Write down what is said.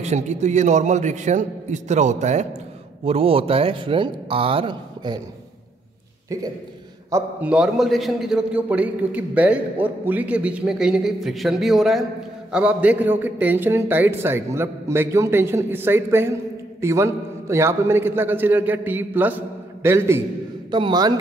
Reaction की, तो ये नॉर्मल रिएक्शन इस तरह होता है और वो होता है स्टूडेंट RN, ठीक है। अब नॉर्मल रिएक्शन की जरूरत क्यों पड़ी, क्योंकि बेल्ट और पुली के बीच में कहीं ना कहीं फ्रिक्शन भी हो रहा है। अब आप देख रहे हो कि tension in tight side, मतलब मैक्सिमम टेंशन इस साइड पे है T1, तो यहाँ पे मैंने कितना कंसीडर किया T plus del T। तो मान।